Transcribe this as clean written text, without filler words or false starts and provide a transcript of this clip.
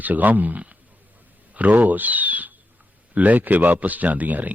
غم، روس لے کے واپس جاندیاں رہیاں۔